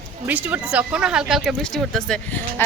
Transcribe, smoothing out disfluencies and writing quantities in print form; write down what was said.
বৃষ্টি পড়তেছে, এখনো হালকা হালকা বৃষ্টি পড়তেছে। আর